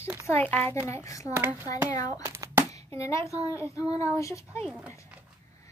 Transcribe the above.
Just like add the next line, flatten it out. And the next line is the one I was just playing with.